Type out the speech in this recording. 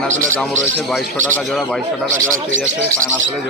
পাইনাপেলের দাম রয়েছে 2200 টাকা জোড়া। 2200 টাকা জোড়া পেয়ে যাচ্ছে পাইনাপেলের।